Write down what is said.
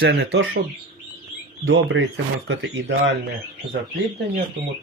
Це не то, що добре, це, можна сказати, ідеальне запліднення, тому.